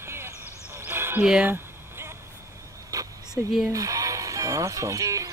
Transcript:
Yeah. I said yeah. Awesome.